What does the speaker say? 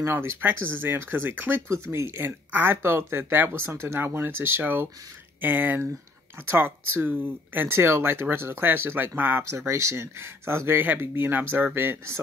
All these practice exams, because it clicked with me and I felt that that was something I wanted to show and talk to and tell like the rest of the class, just like my observation. So I was very happy being observant. So.